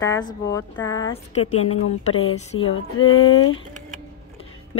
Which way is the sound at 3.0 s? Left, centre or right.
Left.